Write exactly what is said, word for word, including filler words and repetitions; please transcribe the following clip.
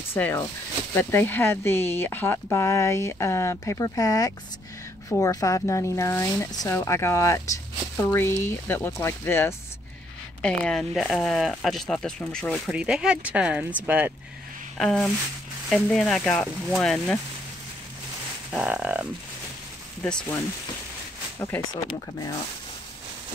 Sale. But they had the Hot Buy uh, paper packs for five ninety-nine, so I got three that look like this, and uh, I just thought this one was really pretty. They had tons, but um, and then I got one, um, this one. Okay, so it won't come out.